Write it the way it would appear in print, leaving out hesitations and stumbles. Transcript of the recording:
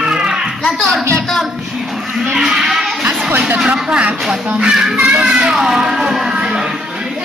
La torta, torta. Ascolta, troppa acqua, Tommy. Lo so.